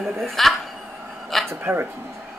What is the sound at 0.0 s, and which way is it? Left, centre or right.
Speech, centre.